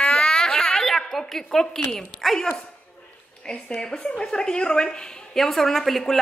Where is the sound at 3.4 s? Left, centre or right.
Left.